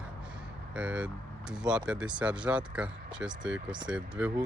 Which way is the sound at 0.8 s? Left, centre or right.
Centre.